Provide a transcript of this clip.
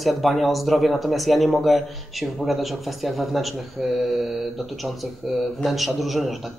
Dbania o zdrowie, natomiast ja nie mogę się wypowiadać o kwestiach wewnętrznych dotyczących wnętrza drużyny, że tak.